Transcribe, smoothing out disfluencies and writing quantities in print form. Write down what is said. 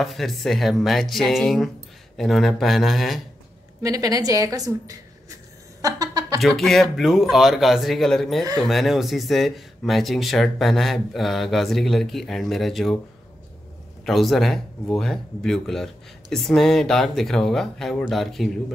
फिर से है मैचिंग, इन्होंने पहना है, मैंने पहना है जया का सूट जो कि है ब्लू और गाजरी कलर में, तो मैंने उसी से मैचिंग शर्ट पहना है गाजरी कलर की, एंड मेरा जो ट्राउज़र है वो है ब्लू कलर। इसमें डार्क दिख रहा होगा, है वो डार्क ही ब्लू।